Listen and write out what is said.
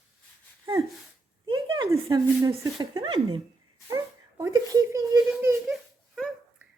Heh. Niye geldin sen minnoş sokaktan annem? Heh? Orada keyfin yerindeydi. Hı?